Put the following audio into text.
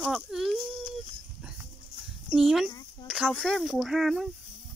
ออก อื้อ หนีมันเข้าเฟรมกูห่ามึง